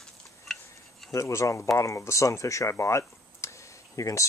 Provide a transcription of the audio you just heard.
That was on the bottom of the Sunfish I bought. You can see.